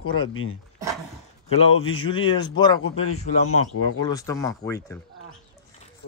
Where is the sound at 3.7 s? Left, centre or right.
Left.